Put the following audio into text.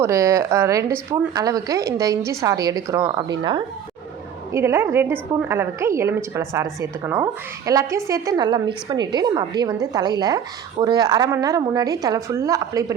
ஒரு 2 ஸ்பூன் அளவுக்கு இந்த இஞ்சி சாறு எடுக்கிறோம் அப்படின்னா இதில் 2 ஸ்பூன் அளவுக்கு எலுமிச்சை பழ சாறு சேர்த்துக்கணும். எல்லாத்தையும் சேர்த்து நல்லா மிக்ஸ் பண்ணிவிட்டு நம்ம அப்படியே வந்து தலையில் ஒரு அரை மணி நேரம் முன்னாடி தலை ஃபுல்லாக அப்ளை பண்ணி.